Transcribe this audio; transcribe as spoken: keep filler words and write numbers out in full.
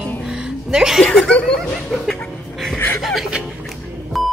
There.